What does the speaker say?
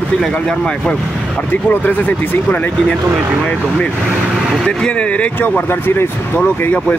Ilegal de armas de fuego. Artículo 365 de la ley 599 de 2000. Usted tiene derecho a guardar silencio. Todo lo que diga puede